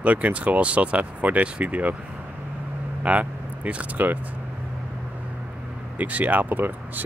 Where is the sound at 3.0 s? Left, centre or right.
Right.